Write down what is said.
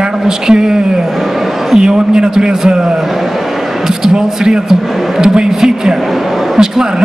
Carlos, que eu, a minha natureza de futebol seria do Benfica, mas claro,